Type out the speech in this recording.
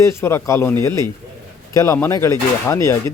ಸಿದ್ದೇಶ್ವರ ಕಾಲೋನಿಯಲ್ಲಿ ಕೆಲ ಮನೆಗಳಿಗೆ ಹಾನಿಯಾಗಿದ್ದು.